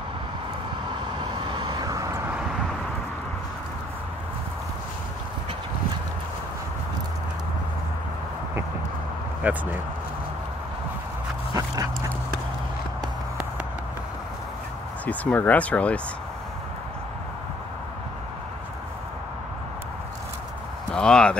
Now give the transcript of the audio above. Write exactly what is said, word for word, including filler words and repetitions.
That's new. See some more grass rallies. Ah,